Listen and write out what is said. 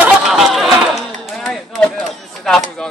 刚刚演奏的这首是师大附中。